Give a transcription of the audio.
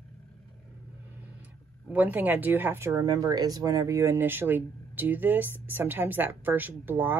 One thing I do have to remember is whenever you initially do this, sometimes that first blob